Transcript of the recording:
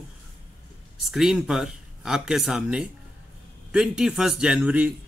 Screen पर आपके सामने 21 जनवरी।